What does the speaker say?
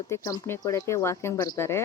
Company ಕೊಡೋಕ್ಕೆ walking ಬರ್ತಾರೆ.